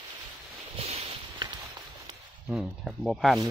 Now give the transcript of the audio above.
ครับ บ่พาน